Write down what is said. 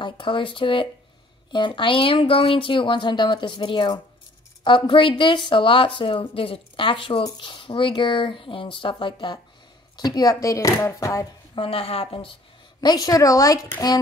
Like colors to it. And I am going to, once I'm done with this video, upgrade this a lot so there's an actual trigger and stuff like that. Keep you updated and notified when that happens. Make sure to like and